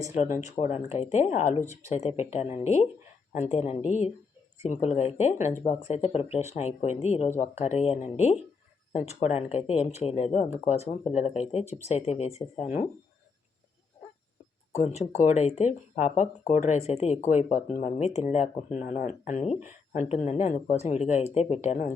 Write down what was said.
రైస్లో నంచుకోవడానికి అయితే ఆలూ చిప్స్ అయితే పెట్టానండి. అంతేనండి, సింపుల్గా అయితే లంచ్ బాక్స్ అయితే ప్రిపరేషన్ అయిపోయింది. ఈరోజు ఒక కర్రీ అనండి, నంచుకోవడానికి అయితే ఏం చేయలేదు. అందుకోసం పిల్లలకైతే చిప్స్ అయితే వేసేసాను. కొంచెం కోడి అయితే పాప కోడి రైస్ అయితే ఎక్కువ అయిపోతుంది మమ్మీ తినలేకుంటున్నాను అని అంటుందండి. అందుకోసం విడిగా అయితే పెట్టాను.